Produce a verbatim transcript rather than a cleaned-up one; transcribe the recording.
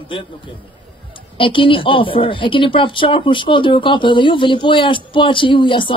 Det nuk kemi. E keni ofër, e keni prapë qarku Shkodër u kap edhe ju, Velipoja është po aq e juja sa.